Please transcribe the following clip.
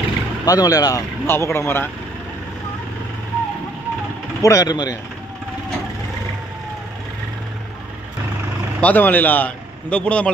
பார்த்து மலையாளா அவக்கடை மரம் கூட காட்டுற மாதிரிங்க. பார்த்த மலையிலா இந்த பூனை தான்.